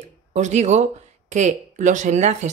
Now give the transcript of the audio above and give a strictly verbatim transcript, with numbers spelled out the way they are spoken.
Os digo que los enlaces